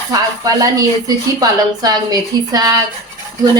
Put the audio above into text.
শাকপালা নিয়ে এসেছি, পালং শাক, মেথি শাক, ধনে।